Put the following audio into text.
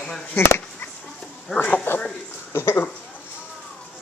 Hurry, hurry.